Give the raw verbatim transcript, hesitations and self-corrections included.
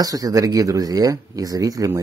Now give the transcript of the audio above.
Здравствуйте, дорогие друзья и зрители моего.